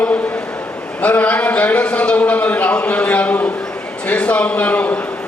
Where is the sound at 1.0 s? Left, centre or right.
Left.